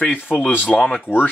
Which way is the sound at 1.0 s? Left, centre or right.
Left.